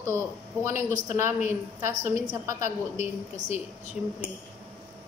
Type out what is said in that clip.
Kung ano yung gusto namin. Kaso minsan patago din kasi syempre.